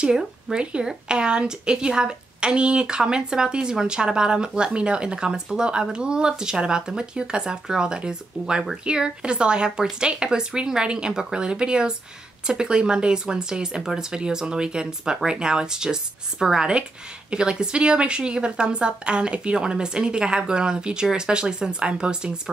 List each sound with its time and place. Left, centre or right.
0.0 s a woman's voice: centre